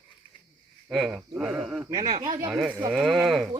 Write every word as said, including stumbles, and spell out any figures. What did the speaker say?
เออ แม่นแล้ว เดี๋ยวเดี๋ยว เอาเลยเออ